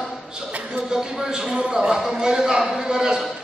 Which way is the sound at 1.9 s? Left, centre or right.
Centre.